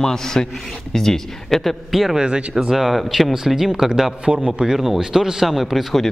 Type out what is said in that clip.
Массы здесь. Это первое, за чем мы следим, когда форма повернулась. То же самое происходит.